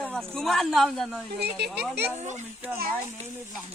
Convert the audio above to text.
তোমার নাম জানো? আমার নাম হলো mister, my name is.